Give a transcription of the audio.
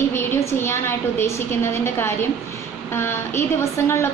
ഈ വീഡിയോ ചെയ്യാനായിട്ട് ഉദ്ദേശിക്കുന്നതിന്റെ കാര്യം, ഈ ദിവസങ്ങളിലൊക്കെ.